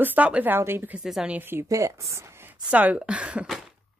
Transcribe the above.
We'll start with Aldi because there's only a few bits. So.